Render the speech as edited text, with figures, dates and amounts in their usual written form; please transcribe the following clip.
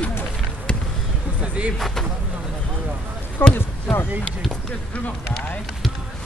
Koniec, tak.